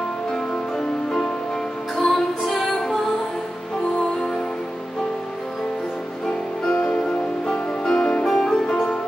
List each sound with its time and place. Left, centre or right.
0.3 s music: centre
6.7 s music: left